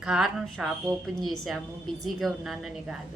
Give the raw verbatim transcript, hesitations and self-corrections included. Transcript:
కారణం shop open చేశాము, బిజీగా ఉన్నానని కాదు.